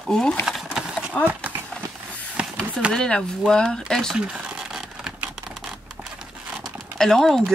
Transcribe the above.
Haut. Hop. Comme ça vous allez la voir. Elle est en longueur.